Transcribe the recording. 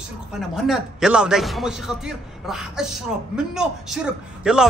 أنا مهند. يلا عدي. رح اعمل شيء خطير، راح اشرب منه شرب. يلا.